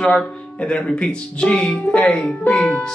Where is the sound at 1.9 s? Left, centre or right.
Left.